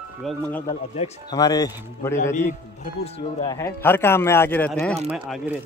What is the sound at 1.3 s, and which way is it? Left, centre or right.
Speech, centre.